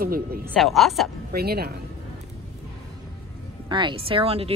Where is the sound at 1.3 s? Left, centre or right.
Right.